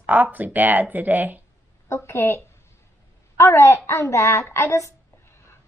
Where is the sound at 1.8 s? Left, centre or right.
Left.